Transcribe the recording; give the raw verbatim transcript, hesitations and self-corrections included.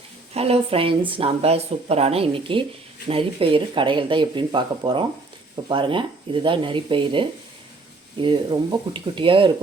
Hello friends, நம்ம சூப்பரான இன்றைக்கி நரிப்பயிறு கடைகள் தான் எப்படின்னு பார்க்க போகிறோம். இப்போ பாருங்கள், இதுதான் நரிப்பயிறு. இது ரொம்ப குட்டி குட்டியாக இருக்கும்.